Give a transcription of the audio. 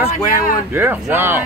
Square one. Yeah, wow.